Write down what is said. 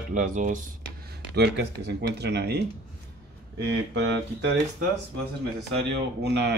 Las dos tuercas que se encuentran ahí. Para quitar estas va a ser necesario una